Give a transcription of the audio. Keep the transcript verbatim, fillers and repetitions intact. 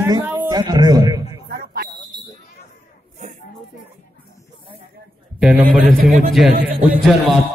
क्या कर रहे हो? Ten number Jersey Ujjain, Ujjain.